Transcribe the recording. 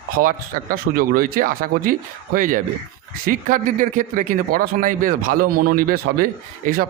হওয়ার একটা সুযোগ রয়েছে, আশা করছি হয়ে যাবে। শিক্ষার্থীদের ক্ষেত্রে কিন্তু পড়াশোনায় বেশ ভালো মনোনিবেশ হবে। এইসব।